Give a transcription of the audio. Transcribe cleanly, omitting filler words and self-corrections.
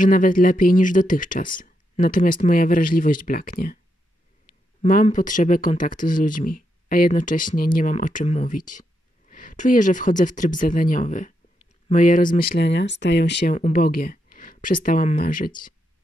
Nawet lepiej niż dotychczas, natomiast moja wrażliwość blaknie. Mam potrzebę kontaktu z ludźmi, a jednocześnie nie mam o czym mówić. Czuję, że wchodzę w tryb zadaniowy. Moje rozmyślenia stają się ubogie. Przestałam marzyć.